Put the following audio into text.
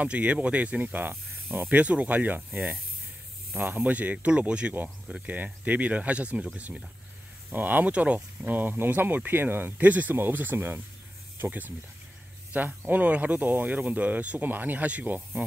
다음 주에 예보가 되어 있으니까 배수로 관련, 예, 다 한 번씩 둘러보시고 그렇게 대비를 하셨으면 좋겠습니다. 아무쪼록 농산물 피해는 될 수 있으면 없었으면 좋겠습니다. 자, 오늘 하루도 여러분들 수고 많이 하시고.